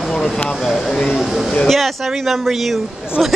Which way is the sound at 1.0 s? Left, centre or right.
Centre.